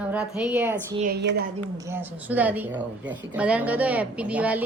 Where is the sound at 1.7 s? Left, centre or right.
Centre.